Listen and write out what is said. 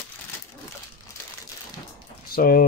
So,